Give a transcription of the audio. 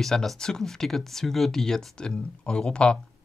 Sein, dass zukünftige Züge, die jetzt in Europa